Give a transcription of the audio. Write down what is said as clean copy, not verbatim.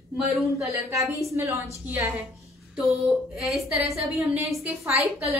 Maroon colour का भी इसमें लॉन्च किया है। तो इस तरह से अभी हमने इसके 5 कलर।